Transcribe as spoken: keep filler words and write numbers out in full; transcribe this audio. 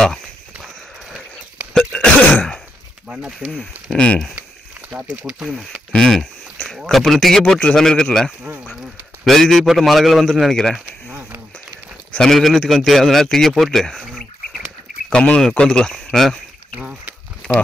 மண்ணை தின்னு ம் காப்பி குடிச்சுக்கணும். ம் கப்புன்னு தீய போட்டு சமையல் கட்டில் வெளி தீ போட்டு மழை காலம் வந்துட்டு நினைக்கிறேன். சமையல் கட்டில் கொஞ்சம் அதனால தீயை போட்டு கம்முன்னு உட்காந்துக்கலாம். ஆ. ஆ.